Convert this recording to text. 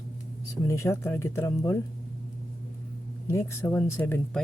So mao ni siya target rumble. Next sa 175.